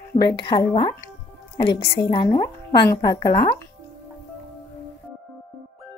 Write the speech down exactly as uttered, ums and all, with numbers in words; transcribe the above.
Bread halwa. அது எப்படி செய்யலான்னு வாங்க பார்க்கலாம்.